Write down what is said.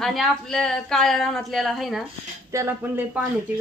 आणि आपल्या काळ्या रानातल्याला आहे ना, त्याला पण लय पाण्याची.